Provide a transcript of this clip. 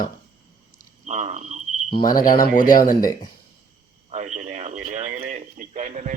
ഉമ്മാനെ കാണാൻ ബോധ്യാവുന്നുണ്ട്. അത് ശരിയാ. വരികയാണെങ്കിൽ നിക്കാഹിന്റെ.